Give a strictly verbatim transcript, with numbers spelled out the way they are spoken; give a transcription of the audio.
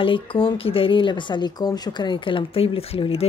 عليكم، كي دايرين؟ لاباس عليكم؟ شكرا للكلام الطيب اللي تخليوه لي.